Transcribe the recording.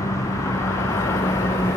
(no speech)